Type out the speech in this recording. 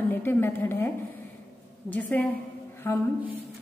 Alternative method है जिसे हम।